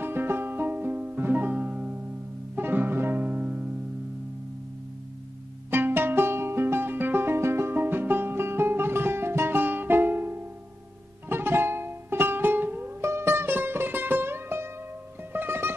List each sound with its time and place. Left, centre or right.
0.0 s music: right
5.7 s music: right
13.0 s music: right